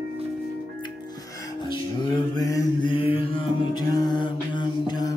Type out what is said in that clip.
I should have been there long time, time, time.